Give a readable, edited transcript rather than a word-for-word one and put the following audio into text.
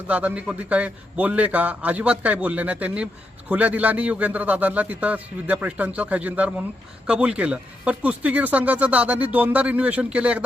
दादांनी कधी काय बोलले का? अजिबात काय बोलले नाही. त्यांनी खुल्या दिलानी युगेंद्र दादांना तिथं विद्याप्रतिष्ठानचं खजिनदार म्हणून कबूल केलं. पण कुस्तीगीर संघाचं दादांनी दोनदा रिन्युएशन केलं. एकदा.